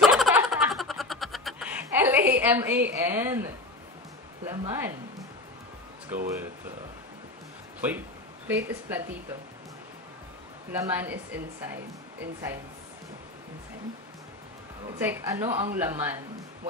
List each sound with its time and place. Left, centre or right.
0.0 s snicker: centre
2.3 s a woman's voice: centre
6.1 s speech: centre
8.5 s a woman's voice: centre
10.7 s a woman's voice: centre
15.0 s a woman's voice: centre